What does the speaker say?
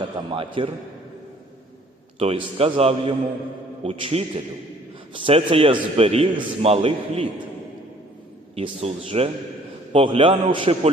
Та матір. Той сказав йому: Учителю, все це я зберіг з малих літ. Ісус же, поглянувши,